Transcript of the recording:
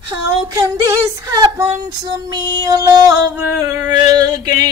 How can this happen to me all over again?